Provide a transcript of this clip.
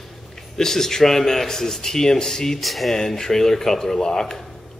This is Trimax's TMC10 trailer coupler lock.